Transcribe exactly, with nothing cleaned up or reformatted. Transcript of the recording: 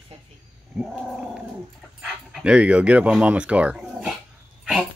There you go. Get up on Mama's car.